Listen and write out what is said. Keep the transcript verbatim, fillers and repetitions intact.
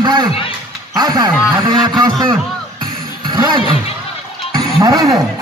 By Atay, ating Pastor Fred Marino.